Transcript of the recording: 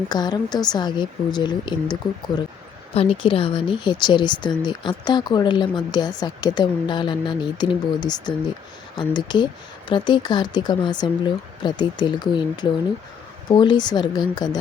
అహంకారంతో సాగే పూజలు ఎందుకు పనికిరావని హెచ్చరిస్తుంది. అత్తాకోడళ్ల మధ్య సఖ్యత ఉండాలన్న నీతిని బోధిస్తుంది. అందుకే ప్రతి కార్తీక మాసంలో ప్రతి తెలుగు ఇంట్లోనూ పోలీస్ వర్గం కథ.